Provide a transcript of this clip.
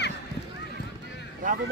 Μπράβο.